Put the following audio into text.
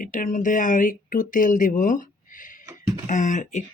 এটার মধ্যে আর একটু তেল দিব, আর।